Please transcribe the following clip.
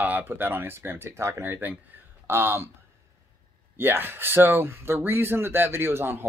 I put that on Instagram, TikTok, and everything. Yeah, so the reason that that video is on hold.